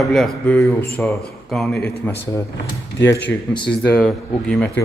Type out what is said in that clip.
Məbləğ böyük olsa, qane etməsə, deyək ki, sizdə o qiyməti.